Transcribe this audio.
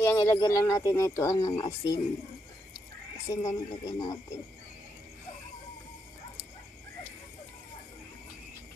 Ayan, ilagyan lang natin ito ng asin. Asin lang ilagay natin.